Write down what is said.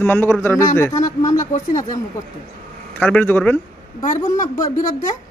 মামলা করবে তার বিরুদ্ধে? না, আমরা থানাত মামলা করছি না, যেমন করতে। কার বিরুদ্ধে করবেন? ভাইয়ের বোন বিরুদ্ধে।